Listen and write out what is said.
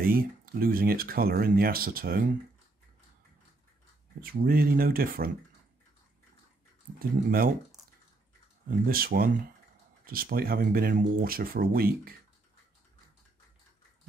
Losing its colour in the acetone, it's really no different. It didn't melt, and this one, despite having been in water for a week,